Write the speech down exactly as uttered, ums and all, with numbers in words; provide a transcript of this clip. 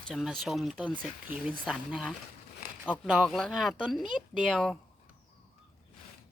จะมาชมต้นเศรษฐีวินสันนะคะ ออกดอกแล้วค่ะ ต้นนิดเดียว